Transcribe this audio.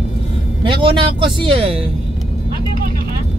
Meko na ku kasi e. Meko na ka?